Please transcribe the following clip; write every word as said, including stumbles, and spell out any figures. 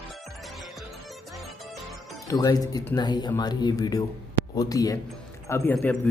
तो गाइज़ इतना ही हमारी ये वीडियो होती है। अब यहाँ पे आप।